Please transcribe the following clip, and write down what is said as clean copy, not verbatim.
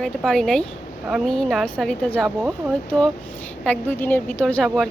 লাগাইতে পারি নাই। আমি নার্সারিতে যাব, হয়তো 1-2 দিনের ভিতর যাব আর।